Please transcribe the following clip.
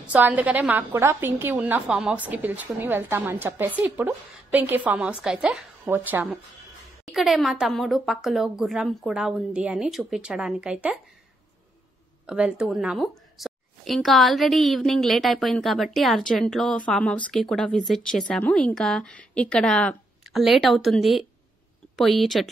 So అందుకనే మాకు కూడా పింకీ ఉన్న ఫామ్ హౌస్కి పిలుచుకుని వెళ్తామని చెప్పేసి ఇప్పుడు పింకీ ఫామ్ హౌస్కి అయితే వచ్చాము. ఇక్కడే మా తమ్ముడు పక్కలో గుర్రం కూడా ఉంది అని చూపించడానికైతే వెళ్తూ ఉన్నాము. సో ఇంకా already evening late అయిపోయింది కాబట్టి అర్జెంట్లో ఫామ్ హౌస్కి కూడా విజిట్ చేశాము. ఇంకా ఇక్కడ లేట్ అవుతుంది పోయి చెట్లు.